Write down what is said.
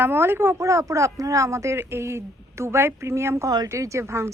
আসসালামু আলাইকুম আপুরা, আপনারা আমাদের এই দুবাই প্রিমিয়াম কোয়ালিটির যে।